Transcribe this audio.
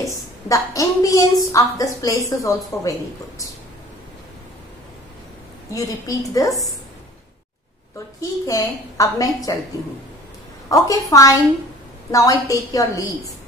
The ambience of this place is also very good. You repeat this. तो ठीक है, अब मैं चलती हूँ। Okay, fine. Now I take your leave.